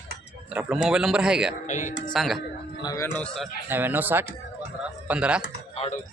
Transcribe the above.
तर आपला mobile number आहे का? सांगा. 9960. 9960. 15. 15. 38.